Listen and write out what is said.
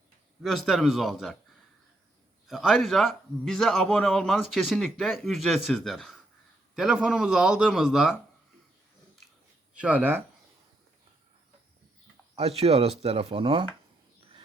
Gösterimiz olacak. Ayrıca bize abone olmanız kesinlikle ücretsizdir. Telefonumuzu aldığımızda şöyle açıyoruz telefonu.